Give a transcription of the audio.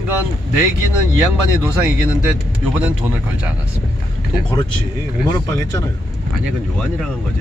건 내기는 이 양반이 노상 이기는데 요번엔 돈을 걸지 않았습니다. 돈 걸었지. 5만 원 빵 했잖아요. 아니야, 그건 요한이랑 한 거지.